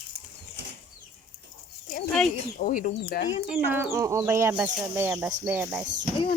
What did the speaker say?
Ay, ang liit. Oh, hinog na. Ayun o, oo, bayabas, oh, bayabas, bayabas. Ayun.